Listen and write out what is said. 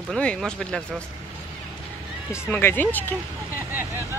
Ну и, может быть, для взрослых. Есть магазинчики.